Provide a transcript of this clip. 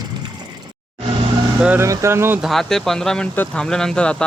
तर मित्रांनो, 10 ते 15 मिनटं थांबल्यानंतर आता.